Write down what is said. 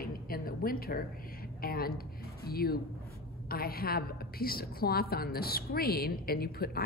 In the winter, and I have a piece of cloth on the screen, and you put